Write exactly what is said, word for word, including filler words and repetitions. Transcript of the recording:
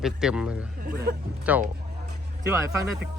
ไปเต็มเลยนะเจ้า ที่ว่าให้ฟังได้.